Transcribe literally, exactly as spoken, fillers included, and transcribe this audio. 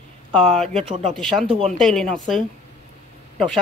À, giờ chủ đầu thì sáng thu ổn tê lên nó xứ. Đầu.